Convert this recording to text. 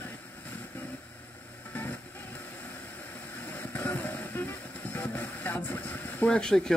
Who actually killed?